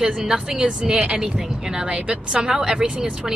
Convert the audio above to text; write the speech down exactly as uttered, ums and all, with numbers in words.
Because nothing is near anything in L A, but somehow everything is twenty.